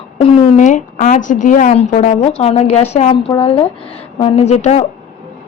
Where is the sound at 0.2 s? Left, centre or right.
Left.